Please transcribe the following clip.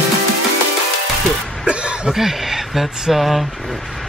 Okay, that's